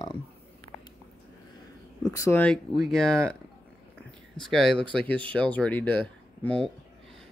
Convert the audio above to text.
Looks like we got, this guy looks like his shell's ready to molt.